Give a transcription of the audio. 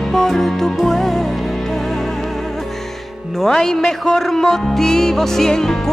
Por tu puerta. No hay mejor motivo si encuentro.